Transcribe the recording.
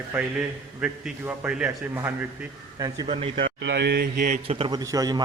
पहिले व्यक्ती किंवा पहिले असे महान व्यक्ती त्यांची पण इथं आलेले हे छत्रपती शिवाजी.